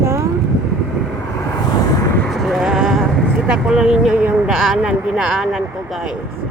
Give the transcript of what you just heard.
Yeah, kita ko lang ninyo yung daanan, dinaanan ko, guys.